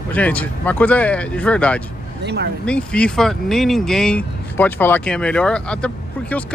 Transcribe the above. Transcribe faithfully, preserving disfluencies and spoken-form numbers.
Gente, uma coisa é de verdade. Neymar. Nem FIFA, nem ninguém pode falar quem é melhor, até porque os